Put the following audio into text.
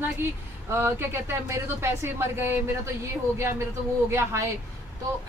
कि क्या कहते हैं, मेरे तो पैसे मर गए, मेरा तो ये हो गया, मेरा तो वो हो गया, हाय। तो।